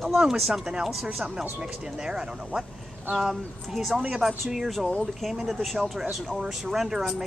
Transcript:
Along with something else. There's something else mixed in there. I don't know what. He's only about 2 years old. He came into the shelter as an owner surrender on May.